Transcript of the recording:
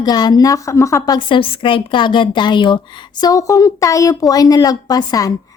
Na makapag-subscribe kaagad tayo. So kung tayo po ay nalagpasan,